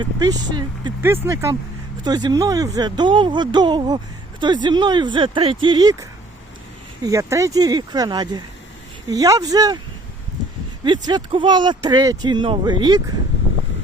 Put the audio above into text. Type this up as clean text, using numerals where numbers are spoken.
Підписникам, хто зі мною вже довго-довго, хто зі мною вже третій рік. І я третій рік в Канаді. І я вже відсвяткувала третій новий рік.